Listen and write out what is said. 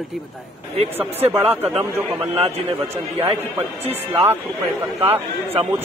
बताएगा। एक सबसे बड़ा कदम जो कमलनाथ जी ने वचन दिया है कि 25 लाख रुपए तक का समुचित।